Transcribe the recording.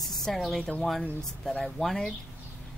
Necessarily the ones that I wanted.